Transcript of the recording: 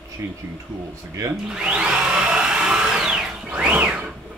Changing tools again.